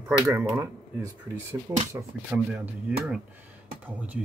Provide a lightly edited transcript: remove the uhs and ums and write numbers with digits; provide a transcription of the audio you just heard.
Program on it is pretty simple. So if we come down to here, and apologies.